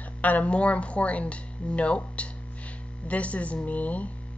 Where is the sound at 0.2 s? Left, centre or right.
Left.